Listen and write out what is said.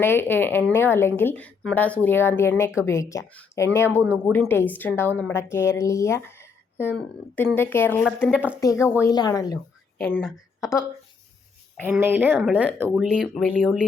എണ്ണയോ അല്ലെങ്കിൽ നമ്മുടെ സൂര്യകാന്തി എണ്ണയൊക്കെ ഉപയോഗിക്കാം. എണ്ണയാകുമ്പോൾ ഒന്നും കൂടി ടേസ്റ്റ് ഉണ്ടാവും. നമ്മുടെ കേരളത്തിന്റെ പ്രത്യേക ഓയിലാണല്ലോ എണ്ണ. അപ്പം എണ്ണയിൽ നമ്മൾ ഉള്ളി, വലിയുള്ളി.